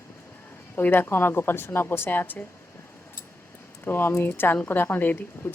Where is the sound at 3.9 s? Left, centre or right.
Left.